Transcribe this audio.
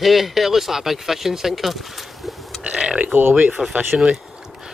Hey, it looks like a big fishing sinker. There we go, I'll wait for fishing way.